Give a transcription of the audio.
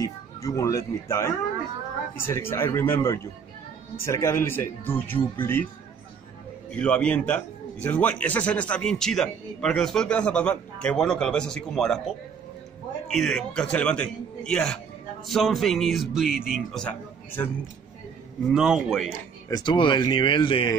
You won't let me die. Y se le dice: "I remember you". Se le queda viendo y le dice: "Do you bleed?". Y lo avienta. Y dices: "Güey, esa escena está bien chida". Para que después veas a Batman, qué bueno que lo ves así como harapo. Y que se levante: "Yeah, something is bleeding". O sea, dices: "No, güey". Estuvo del nivel de.